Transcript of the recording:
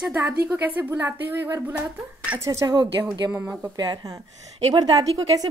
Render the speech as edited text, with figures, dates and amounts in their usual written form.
अच्छा दादी को कैसे बुलाते हो, एक बार बुलाओ तो। अच्छा अच्छा, हो गया, हो गया मम्मा को प्यार। हाँ एक बार दादी को कैसे।